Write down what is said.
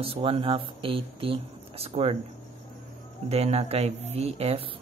1 half AT squared. Then na kay VF.